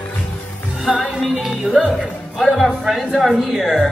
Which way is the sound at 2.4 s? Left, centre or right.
Centre.